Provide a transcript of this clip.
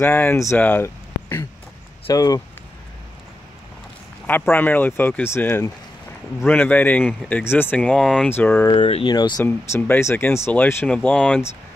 Designs. So I primarily focus in renovating existing lawns or, you know, some basic installation of lawns.